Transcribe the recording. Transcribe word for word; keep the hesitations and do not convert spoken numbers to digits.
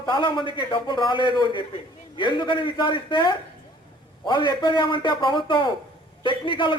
చాలా మందికి డబ్బులు రాలేదు అని చెప్పి. ఎందుకని విచారిస్తే వాళ్ళు చెప్పేది ఏమంటే ప్రభుత్వం టెక్నికల్.